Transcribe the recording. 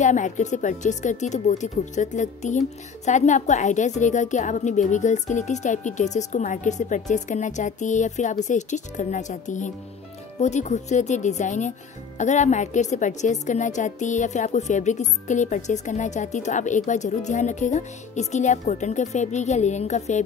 आप मार्केट से परचेस करती है तो बहुत ही खूबसूरत लगती है। साथ में आपको आइडियाज़ रहेगा कि आप अपनी बेबी गर्ल्स के लिए किस टाइप की ड्रेसेस को मार्केट से परचेस करना चाहती है या फिर आप इसे स्टिच करना चाहती हैं। बहुत ही खूबसूरत ये डिज़ाइन है। अगर आप मार्केट से परचेस करना चाहती है या फिर आपको फैब्रिक इसके लिए परचेस करना चाहती है तो आप एक बार ज़रूर ध्यान रखिएगा। इसके लिए आप कॉटन का फैब्रिक या लिनन का फैब्रिक।